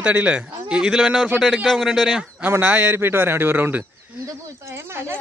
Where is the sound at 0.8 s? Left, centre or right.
Centre.